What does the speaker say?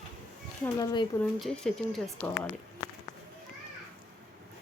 Shoulder వైపు నుంచి stitching చేసుకోవాలి.